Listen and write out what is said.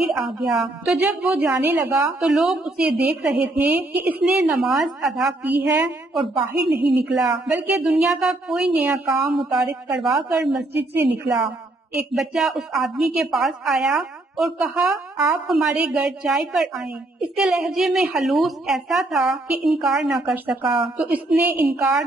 आ गया। तो जब वो जाने लगा तो लोग उसे देख रहे थे कि इसने नमाज अदा की है और बाहर नहीं निकला, बल्कि दुनिया का कोई नया काम मुतारिफ करवा कर मस्जिद से निकला। एक बच्चा उस आदमी के पास आया और कहा, आप हमारे घर चाय पर आएं। इसके लहजे में खलूस ऐसा था कि इनकार न कर सका, तो इसने इनकार।